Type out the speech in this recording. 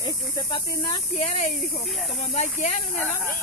Es que usted patinar quiere, hijo. Como no hay hielo en el agua.